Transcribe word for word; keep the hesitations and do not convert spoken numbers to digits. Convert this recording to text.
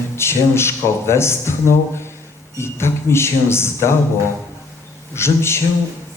Ciężko westchnął i tak mi się zdało, żem się.